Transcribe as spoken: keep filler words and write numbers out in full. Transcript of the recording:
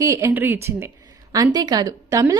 Entry ఇచ్చింది. అంతేకాదు, తమిళ.